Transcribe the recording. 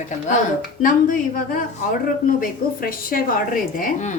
ಹೌದು, ನಮ್ದು ಇವಾಗ ಆರ್ಡರ್ಗೂ ಬೇಕು, ಫ್ರೆಶ್ ಆಗಿ ಆರ್ಡರ್ ಇದೆ.